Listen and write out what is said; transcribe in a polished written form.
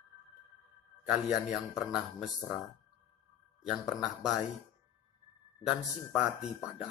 Kalian yang pernah mesra, yang pernah baik, dan simpati pada.